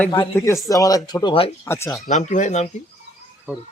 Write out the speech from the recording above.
অনেক দূর থেকে এসেছে আমার এক ছোট ভাই। আচ্ছা। নাম কি ভাই, নাম কি?